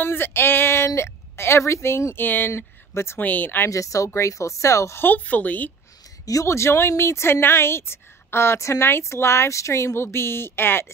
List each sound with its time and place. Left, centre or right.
0.0 s a woman's voice: left
3.2 s speech: left
3.6 s speech: left
5.0 s speech: left
6.4 s speech: left